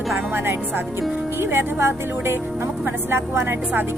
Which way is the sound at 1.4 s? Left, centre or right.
Right.